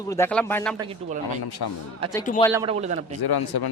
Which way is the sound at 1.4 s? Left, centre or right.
Left.